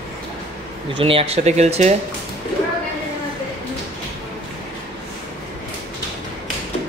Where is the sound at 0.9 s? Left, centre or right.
Right.